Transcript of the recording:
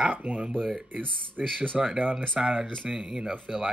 Got one, but it's just right down the side. I just didn't, you know, feel like.